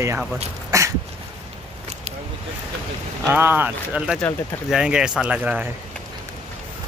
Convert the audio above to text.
यहाँ पर। हाँ, चलते चलते थक जाएंगे ऐसा लग रहा है।